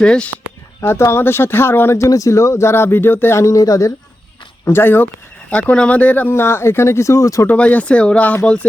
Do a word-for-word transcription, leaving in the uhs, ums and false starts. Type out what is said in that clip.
শেষ। আহ, তো আমাদের সাথে আরও অনেকজনই ছিল যারা ভিডিওতে আনি নেই তাদের। যাই হোক, এখন আমাদের উম, আহ, এখানে কিছু ছোট ভাই আছে, ওরা বলছে।